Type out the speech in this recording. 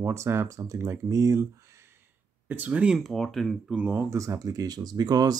WhatsApp, something like Mail. It's very important to log these applications because